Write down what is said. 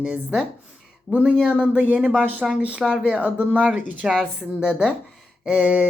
Bunun yanında yeni başlangıçlar ve adımlar içerisinde de.